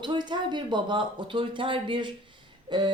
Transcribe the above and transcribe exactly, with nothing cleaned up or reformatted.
Otoriter bir baba, otoriter bir